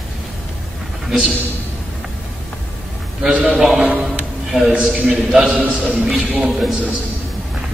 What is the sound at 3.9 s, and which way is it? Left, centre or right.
A man's voice, right.